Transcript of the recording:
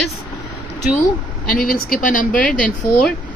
2, and we will skip a number, then 4.